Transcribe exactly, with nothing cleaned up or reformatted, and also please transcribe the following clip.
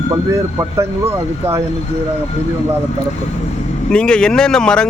பல்வேறு பட்டங்களும் அதுக்காக என்ன செய்கிறாங்க, பெரியவங்களால் தரப்பட்டது. நீங்கள் என்னென்ன மரங்கள்?